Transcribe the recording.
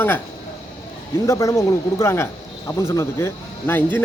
இந்த பயணமும் உங்களுக்கு கொடுக்குறாங்க அப்படின்னு சொன்னதுக்கு நான் இன்ஜினியர்.